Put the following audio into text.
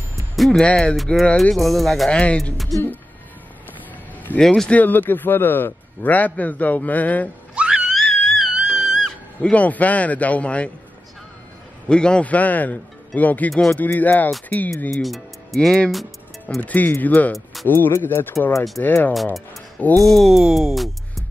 You nasty, girl. You gonna look like an angel. Yeah, we still looking for the wrappings though, man. We gonna find it though, man. We gonna find it. We gonna keep going through these aisles teasing you. You hear me? I'ma tease you, look. Ooh, look at that toy right there. Ooh.